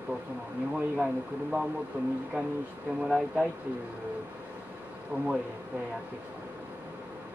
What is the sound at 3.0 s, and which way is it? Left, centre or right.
Speech, centre.